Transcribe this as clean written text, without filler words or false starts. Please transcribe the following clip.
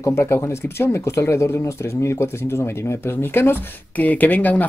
Compra acá abajo en la descripción. Me costó alrededor de unos 3.499 pesos mexicanos. Que venga una